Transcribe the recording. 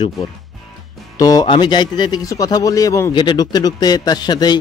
উপর। তো আমি যাইতে যাইতে কিছু কথা বলি এবং গেটে ঢুকতে ঢুকতে তার সাথেই।